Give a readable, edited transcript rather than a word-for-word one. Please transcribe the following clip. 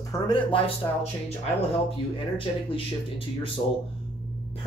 Permanent lifestyle change. I will help you energetically shift into your soul.